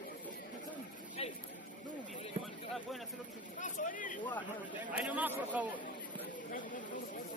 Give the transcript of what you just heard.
Pueden hacer lo que Ahí nomás, por favor.